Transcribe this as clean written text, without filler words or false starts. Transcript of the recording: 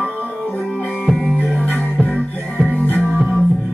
With me, girl, take your panties off.